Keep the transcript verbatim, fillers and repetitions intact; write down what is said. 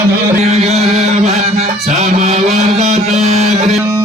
गर्भ समवर्धताग्रे।